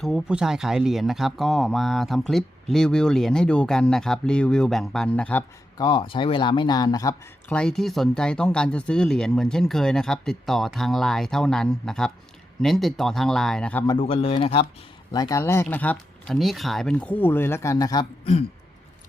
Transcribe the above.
ทูบผู้ชายขายเหรียญนะครับ ก็มาทำคลิปรีวิวเหรียญให้ดูกันนะครับ รีวิวแบ่งปันนะครับ ก็ใช้เวลาไม่นานนะครับ ใครที่สนใจต้องการจะซื้อเหรียญเหมือนเช่นเคยนะครับ ติดต่อทางไลน์เท่านั้นนะครับ เน้นติดต่อทางไลน์นะครับ มาดูกันเลยนะครับ รายการแรกนะครับ อันนี้ขายเป็นคู่เลยแล้วกันนะครับ